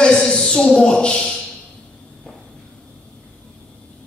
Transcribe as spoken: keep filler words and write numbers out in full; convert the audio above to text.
Is so much.